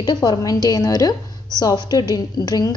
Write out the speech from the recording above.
Ferment ചെയ്യുന്ന ഒരു soft drink.